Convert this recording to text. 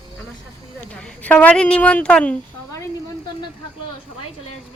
সবারই নিমন্ত্রণ। সবারই নিমন্ত্রণ থাকলো, সবাই চলে আসবে।